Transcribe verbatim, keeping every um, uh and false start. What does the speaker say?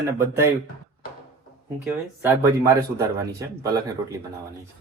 અને બધાય શું કહેવાય, શાકભાજી મારે સુધારવાની છે, પલકને રોટલી બનાવવાની છે.